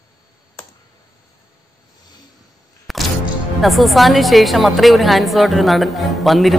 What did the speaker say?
അസൂസാന് ശേഷം അത്രയും ഒരു ഹാൻഡ്സോട്ടൊരു നടൻ വന്നിരുന്നു.